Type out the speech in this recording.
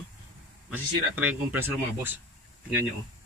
Masisira talaga yung compressor mga boss. Tingnan nyo oh.